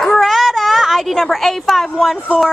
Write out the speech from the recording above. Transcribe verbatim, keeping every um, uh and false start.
Greta, I D number A five one four.